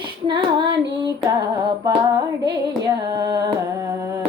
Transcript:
ಕೃಷ್ಣ ನೀ ಕಾಪಾಡೆಯ.